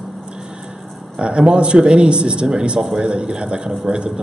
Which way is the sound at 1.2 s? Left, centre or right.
Right.